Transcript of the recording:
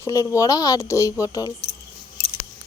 ফুলের বড়া আর দই পটল।